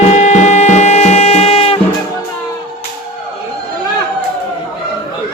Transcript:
(no speech)